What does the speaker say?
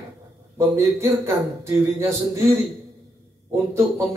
Memikirkan dirinya sendiri untuk.